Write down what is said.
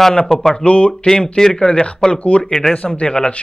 نه په پټلو ټیم تیر کړی دی، خپل کور ایډریس هم ته غلط.